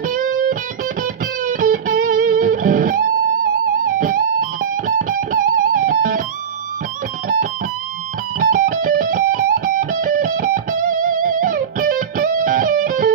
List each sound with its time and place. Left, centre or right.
0.1 s music: right
8.4 s music: right